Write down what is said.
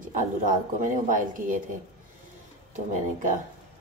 आलू रात को मैंने उबाइल किए थे, तो मैंने कहा।